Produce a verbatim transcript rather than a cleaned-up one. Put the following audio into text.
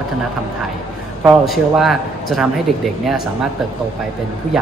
วัฒนธรรมไทย เพราะเราเชื่อว่าจะทำให้เด็กๆเนี่ยสามารถเติบโตไปเป็นผู้ใหญ่